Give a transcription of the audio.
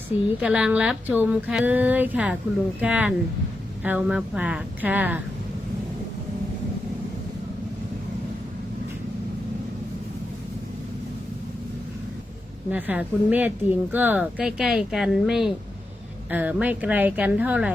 สีกำลังรับชมค่ะเอ้ยค่ะ คุณลุงก้านเอามาฝากค่ะ นะคะ คุณแม่ติ่งก็ใกล้ๆกันไม่ไกลกันเท่าไหร่